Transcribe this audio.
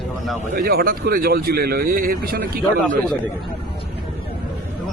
না হয়। এই যে হঠাৎ করে জল চলে এলো, এর পিছনে কি কারণ রয়েছে? থেকে?